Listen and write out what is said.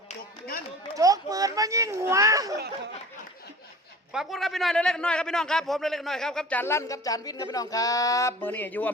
จกปืนมายิงหัว ขอบคุณครับพี่น้อยเล็กๆน้อยๆครับพี่น้องครับผมเล็กๆน้อยๆครับ กับจานลั่นกับจานวินครับพี่น้องครับ มื้อนี้อยู่